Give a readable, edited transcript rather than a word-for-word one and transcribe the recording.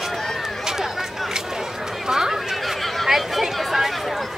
Huh? I had to take the signs down.